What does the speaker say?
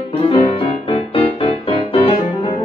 (no speech)